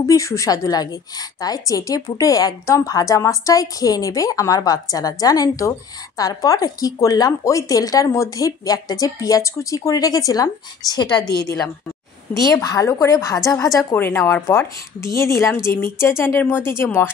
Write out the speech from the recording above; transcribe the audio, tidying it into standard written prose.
খুবই সুস্বাদু লাগে। তাই চেটে পুটে একদম ভাজা মাছটাই খেয়ে নেবে আমার বাচ্চারা, জানেন তো। তারপর কি করলাম, ওই তেলটার মধ্যেই একটা যে পেঁয়াজ কুচি করে রেখেছিলাম সেটা দিয়ে দিলাম। দিয়ে ভালো করে ভাজা ভাজা করে নেওয়ার পর দিয়ে দিলাম যে মিক্সচার গ্রাইন্ডারের মধ্যে যে মশলা।